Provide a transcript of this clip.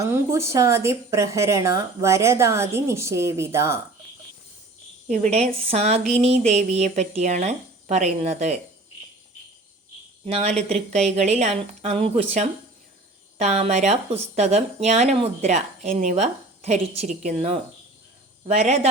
അങ്കുശാദിപ്രഹരണ വരദാദി നിഷേവിത. ഇവിടെ സാകിനി ദേവിയെ പറ്റിയാണ് പറയുന്നത്. നാല് തൃക്കൈകളിൽ അങ്കുശം, താമര, പുസ്തകം, ജ്ഞാനമുദ്ര എന്നിവ ധരിച്ചിരിക്കുന്നു.